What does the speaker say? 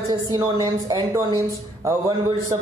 છે synonyms, antonyms, one word.